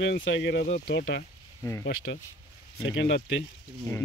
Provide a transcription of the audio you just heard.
Experience ಆಗಿರೋದು ತೋಟ first, second ಹತ್ತಿ.